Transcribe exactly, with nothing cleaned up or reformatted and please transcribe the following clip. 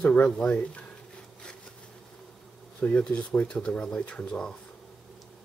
It's a red light, so you have to just wait till the red light turns off.